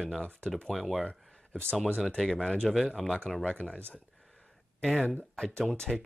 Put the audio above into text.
Enough to the point where if someone's going to take advantage of it, I'm not going to recognize it. And I don't take